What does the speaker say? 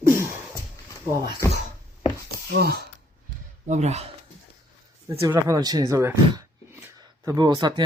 O matko. O, dobra. Więc już na pewno dzisiaj nie zrobię. To było ostatnie.